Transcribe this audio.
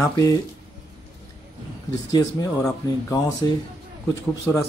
यहाँ पे ऋषिकेश में और अपने गांव से कुछ खूबसूरत।